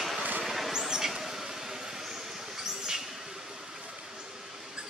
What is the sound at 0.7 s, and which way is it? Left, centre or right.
Vehicle, centre.